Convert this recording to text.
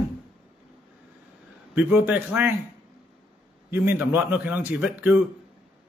ពីព្រោះពេលខ្លះយើងមានទម្លាប់នៅក្នុងជីវិតគឺ។